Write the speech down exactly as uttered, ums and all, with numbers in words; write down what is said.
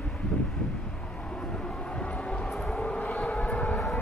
(no speech)